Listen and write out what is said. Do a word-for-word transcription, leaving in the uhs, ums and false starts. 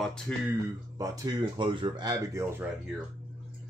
By two by two enclosure of Abigail's right here.